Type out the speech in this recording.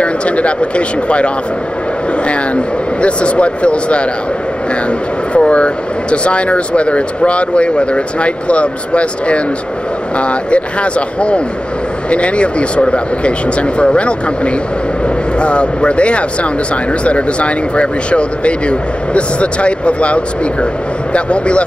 Intended application quite often. And this is what fills that out. And for designers, whether it's Broadway, whether it's nightclubs, West End, it has a home in any of these sort of applications. And for a rental company, where they have sound designers that are designing for every show that they do, this is the type of loudspeaker that won't be left.